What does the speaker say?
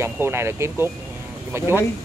Vòng khu này là kiếm cuốc nhưng mà chú.